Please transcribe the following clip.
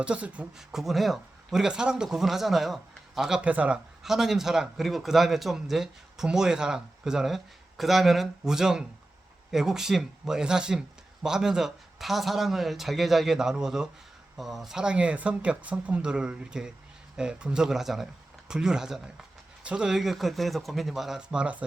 어쩔 수 없이 구분해요. 우리가 사랑도 구분하잖아요. 아가페 사랑, 하나님 사랑, 그리고 그 다음에 좀 이제 부모의 사랑, 그잖아요. 그 다음에는 우정, 애국심, 뭐 애사심, 뭐 하면서 다 사랑을 잘게 잘게 나누어서 사랑의 성격, 성품들을 이렇게 분석을 하잖아요. 분류를 하잖아요. 저도 여기 그 대해서 고민이 많았어요.